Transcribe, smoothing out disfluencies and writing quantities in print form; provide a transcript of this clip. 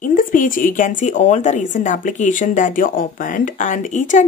In this page, you can see all the recent applications that you opened, and each and